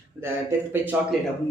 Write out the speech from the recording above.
இந்த death by chocolate அப்படின்னு.